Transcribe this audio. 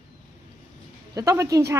จะต้องไปกินชา